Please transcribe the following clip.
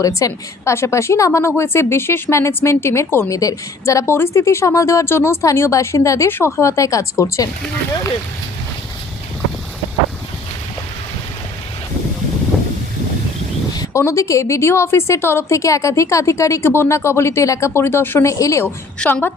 করেছেন। পাশাপাশি নামানো হয়েছে বিশেষ ম্যানেজমেন্ট টিমের কর্মীদের, যারা পরিস্থিতি সামাল দেওয়ার জন্য স্থানীয় বাসিন্দাদের সহায়তায় কাজ করছেন। অন্যদিকে বিডিও অফিসের তরফ থেকে একাধিক আধিকারিক বন্যা কবলিত এলাকা পরিদর্শনে এলেও সংবাদ